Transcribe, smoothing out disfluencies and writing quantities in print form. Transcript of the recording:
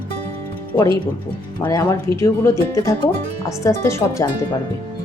পরেই বলবো, মানে আমার ভিডিওগুলো দেখতে থাকো, আস্তে আস্তে সব জানতে পারবে।